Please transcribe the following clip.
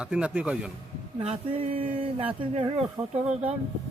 নাতি নাতনি কয়জন? নাতি নাতিনি হলো 17 জন।